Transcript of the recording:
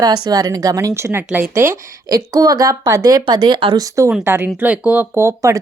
రాశి వారిని గమనించినట్లయితే ఎక్కువగా పదే పదే అరుస్తూ ఉంటారు. ఇంట్లో ఎక్కువ కోప్పడుతూ.